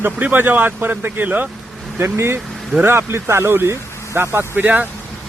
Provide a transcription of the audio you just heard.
डपडी बजाव आजपर्यंत केलं. त्यांनी घरं आपली चालवली, 10-5 पिढ्या.